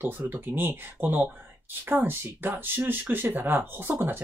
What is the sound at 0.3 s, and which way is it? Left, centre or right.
Speech, right.